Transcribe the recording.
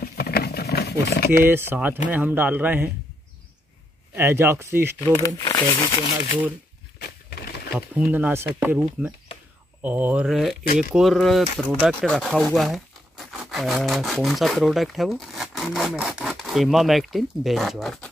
उसके साथ में हम डाल रहे हैं एजॉक्सीस्ट्रोबिन, टेबुकोनाजोल फफूंदनाशक के रूप में। और एक और प्रोडक्ट रखा हुआ है, कौन सा प्रोडक्ट है वो? Emamectin benzoate.